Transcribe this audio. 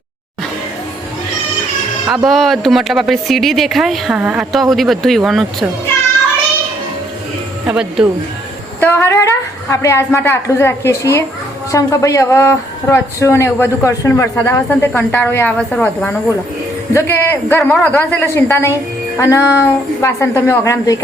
આ બધું મતલબ આપણે સીડી દેખાય. હા, આ તો સુધી બધું ઈવાનું જ છે આ બધું. તો હારું હેડા, આપણે આજ માટે આટલું જ રાખીએ છીએ. શંકરભાઈ હવે રોધશું ને એવું બધું કરશું ને વરસાદ આવે છે ને તે કંટાળો આવે છે રોધવાનું, બોલો. જો કે ઘરમાં રોધવાનું છે એટલે ચિંતા નહીં, અને વાસણ તો મેં ઓગણામાં ધોઈ.